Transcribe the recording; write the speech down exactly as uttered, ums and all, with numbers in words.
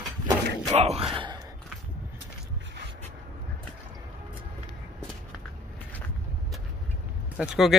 Wow. Let's go get.